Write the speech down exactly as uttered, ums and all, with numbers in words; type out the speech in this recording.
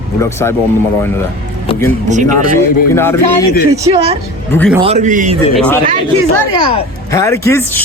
Vlog sahibi on numara oynadı. Bugün bugün harbi bugün harbi iyiydi. Keçi var. Bugün harbi iyiydi. Herkes var ya. Herkes.